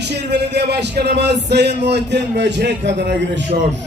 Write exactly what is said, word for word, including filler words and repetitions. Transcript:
Büyükşehir Belediye Başkanımız Sayın Muhittin Böcek adına güreşiyor.